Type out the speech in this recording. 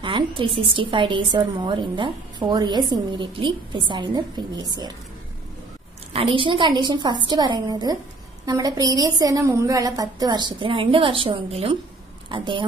And 365 days or more in the 4 years immediately preceding the previous year. Additional condition first പറയുന്നത് നമ്മുടെ previous ഇയറിന് മുമ്പെയുള്ള 10 വർഷത്തിൽ 2 വർഷമെങ്കിലും അദ്ദേഹം